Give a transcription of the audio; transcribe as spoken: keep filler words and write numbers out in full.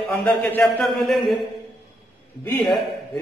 अंदर के चैप्टर में लेंगे। बी है।